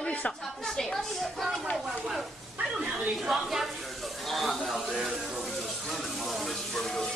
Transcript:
Top of the stairs. I don't have any problem. There's a pond out there where we go swimming. One of the places where we go.